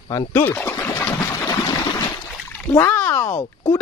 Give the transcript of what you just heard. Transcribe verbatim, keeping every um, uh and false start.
Mantul. Wow, kuda.